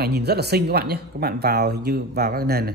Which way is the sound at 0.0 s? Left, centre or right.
Right.